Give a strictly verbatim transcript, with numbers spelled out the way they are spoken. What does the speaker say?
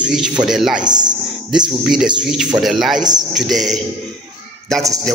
Switch for the lights. This will be the switch for the lights to the, that is the